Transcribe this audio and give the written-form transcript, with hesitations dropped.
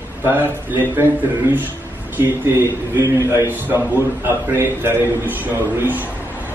Par les peintres russes qui étaient venus à Istanbul après la Révolution russe.